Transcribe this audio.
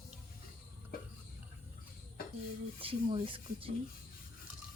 দিয়ে দিচ্ছি মরিচ কুচি।